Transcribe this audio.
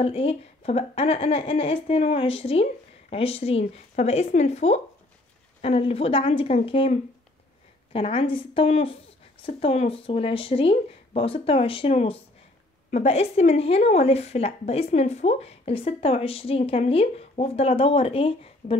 إيه، فبقى أنا قست هنا هو 20 20، فبقيس من فوق. أنا اللي فوق ده عندي كان كام؟ كان عندي 6.5، 6.5 والعشرين بقوا 26.5. ما بقيس من هنا وألف، لا بقيس من فوق ال26 كاملين وأفضل أدور إيه.